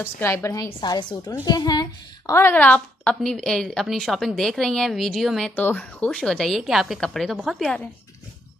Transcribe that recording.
Subscriber हैं, ये सारे सूट उनके हैं। और अगर आप अपनी अपनी शॉपिंग देख रही हैं वीडियो में तो खुश हो जाइए कि आपके कपड़े तो बहुत प्यारे हैं।